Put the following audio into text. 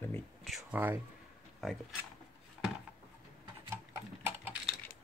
Let me try like.